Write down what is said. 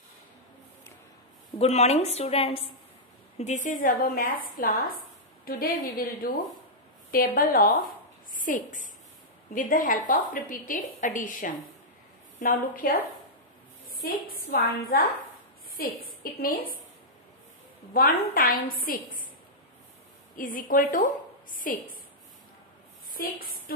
Good morning students. This is our maths class. Today we will do table of 6 with the help of repeated addition. Now look here. 6 ones are 6. It means 1 times 6 is equal to 6. 6